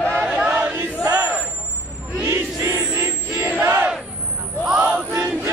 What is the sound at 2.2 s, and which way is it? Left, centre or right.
Battle cry, right.